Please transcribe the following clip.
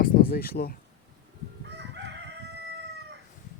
Масло зайшло.